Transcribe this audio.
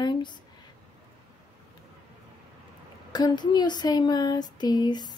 Continue same as this.